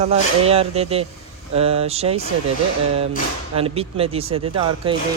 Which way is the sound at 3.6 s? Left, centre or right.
Centre.